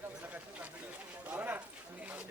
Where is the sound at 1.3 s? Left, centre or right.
Right.